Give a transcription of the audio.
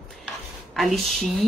A listinha.